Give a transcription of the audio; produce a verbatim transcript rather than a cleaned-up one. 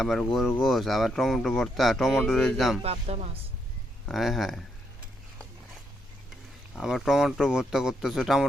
আবার গরু গোস, আবার টমেটো ভর্তা, টমেটোর দাম। পাবদা মাছ। হ্যাঁ হ্যাঁ, আবার টমেটো ভর্তা করতেছো, টমেটো।